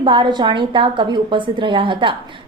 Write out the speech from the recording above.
12 જાણીતા કવિ ઉપસ્થિત રહ્યા હતા.